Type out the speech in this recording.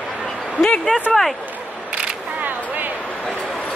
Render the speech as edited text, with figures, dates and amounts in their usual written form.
Nick, this way.